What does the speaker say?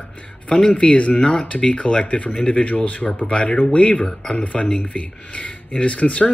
Funding fee is not to be collected from individuals who are provided a waiver on the funding fee. It is concerned.